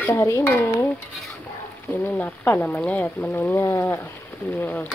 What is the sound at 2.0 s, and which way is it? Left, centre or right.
Speech, centre.